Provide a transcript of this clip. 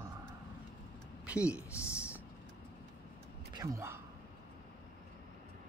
Peace. 평화.